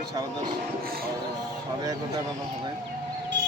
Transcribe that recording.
10:30, 11:30 রওনা হবে।